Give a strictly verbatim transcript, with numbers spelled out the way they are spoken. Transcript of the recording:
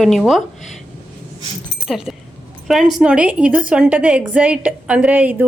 ನೀವು. ಫ್ರೆಂಡ್ಸ್ ನೋಡಿ, ಇದು ಸೊಂಟದ ಎಕ್ಸೈಟ್ ಅಂದರೆ ಇದು.